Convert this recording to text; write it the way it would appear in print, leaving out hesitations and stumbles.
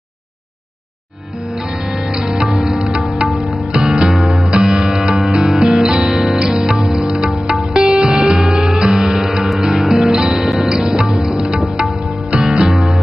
(no speech)